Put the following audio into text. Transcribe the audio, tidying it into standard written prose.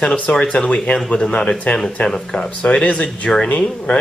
Ten of Swords, and we end with another 10, the Ten of Cups. So it is a journey, right?